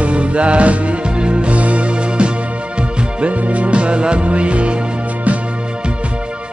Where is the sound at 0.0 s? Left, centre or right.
Right.